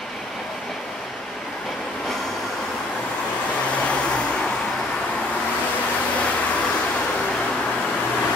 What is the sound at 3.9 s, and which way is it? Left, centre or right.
Vehicle, left.